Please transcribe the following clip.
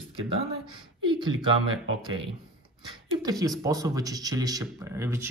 Wszystkie dane i klikamy OK. I w taki sposób wyczyściliśmy.